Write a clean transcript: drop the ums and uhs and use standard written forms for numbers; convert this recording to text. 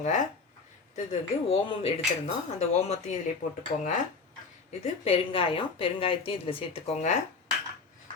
இது வந்து ஓமம் எடுத்திருந்தோம், அந்த ஓமத்தையும் இதில் போட்டுக்கோங்க. இது பெருங்காயம், பெருங்காயத்தையும் இதில் சேர்த்துக்கோங்க.